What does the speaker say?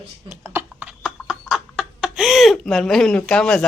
મારા મમ્મીનું કામ જ.